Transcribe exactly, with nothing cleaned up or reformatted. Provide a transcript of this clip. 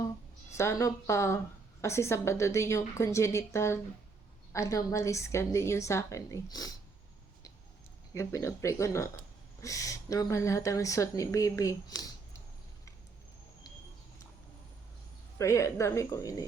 Sa ano pa, kasi Sabado din yung congenital anomaly scan din yun sa akin eh. Yung pinapray ko na normal lahat ang result ni baby. Kaya dami kong ini.